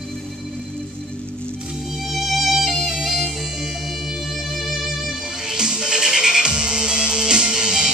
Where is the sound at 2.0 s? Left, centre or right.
Centre.